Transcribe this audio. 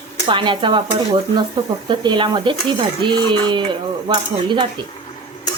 पाण्याचा वापर होत नसतो, फक्त तेलामध्येच ही भाजी वाफवली जाते.